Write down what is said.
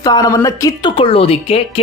ಸ್ಥಾನವನ್ನ ಕಿತ್ತುಕೊಳ್ಳೋದಿಕ್ಕೆ.